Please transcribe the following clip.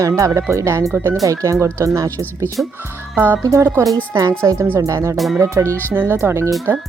ഉണ്ട്. അവിടെ പോയി ഡാനിക്കുട്ടന് കഴിക്കാൻ കൊടുത്തൊന്ന് ആശ്വസിപ്പിച്ചു. പിന്നെ അവിടെ കുറേ സ്നാക്സ് ഐറ്റംസ് ഉണ്ടായിരുന്നു കേട്ടോ. നമ്മുടെ ട്രഡീഷണലിൽ തുടങ്ങിയിട്ട്.